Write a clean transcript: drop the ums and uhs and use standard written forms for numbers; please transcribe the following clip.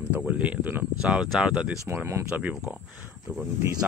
ꯇꯧꯒꯜꯂꯤ꯫ ꯑꯗꯨꯅ ꯆꯥꯔ ꯇꯥꯔꯗꯤ ꯁ꯭ꯃꯣꯜ ꯑꯦꯃꯥꯎꯟ ꯆꯥꯕꯤꯕꯀꯣ꯫ ꯑꯗꯨꯒ ꯅꯨꯡꯇꯤꯒꯤ꯫